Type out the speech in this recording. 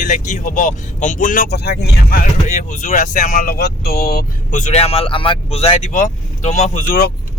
কি হ'ব, সম্পূৰ্ণ কথাখিনি আমাৰ এই হুজুৰ আছে আমাৰ লগত। তো হুজুৰে আমাক বুজাই দিব। তো মই হুজুৰক।